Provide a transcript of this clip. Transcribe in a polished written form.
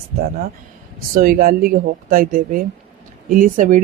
ದೇವಸ್ಥಾನ. ಸೊ ಈಗ ಅಲ್ಲಿಗೆ ಹೋಗ್ತಾ ಇದ್ದೇವೆ. ಇಲ್ಲಿ ಸಹ.